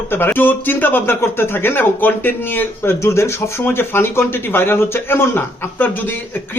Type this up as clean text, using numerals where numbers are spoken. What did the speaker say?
করতে পারেন। একটু চিন্তা ভাবনা করতে থাকেন এবং কন্টেন্ট নিয়ে জোর দেন। সবসময় যে ফানি কন্টেন্টই ভাইরাল হচ্ছে এমন না। আপনার যদি